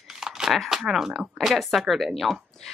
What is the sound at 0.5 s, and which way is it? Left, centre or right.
A woman's voice, centre.